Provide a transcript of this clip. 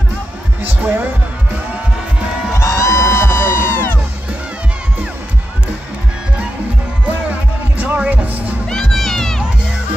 You swear? That's not very convincing. Where? I got a guitarist.